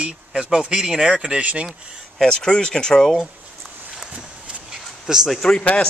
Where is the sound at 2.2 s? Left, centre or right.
Centre.